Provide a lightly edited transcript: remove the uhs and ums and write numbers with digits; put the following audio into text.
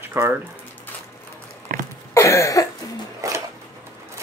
Card.